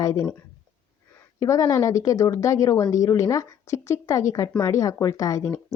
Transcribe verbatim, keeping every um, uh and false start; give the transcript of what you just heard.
ಇದ್ದೀನಿ. ಇವಾಗ ನಾನು ಅದಕ್ಕೆ ದೊಡ್ಡದಾಗಿರೋ ಒಂದು ಈರುಳ್ಳಿನ ಚಿಕ್ಕ ಚಿಕ್ಕದಾಗಿ ಕಟ್ ಮಾಡಿ ಹಾಕ್ಕೊಳ್ತಾ ಇದ್ದೀನಿ.